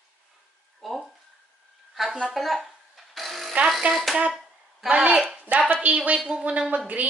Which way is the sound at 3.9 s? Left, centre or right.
Centre.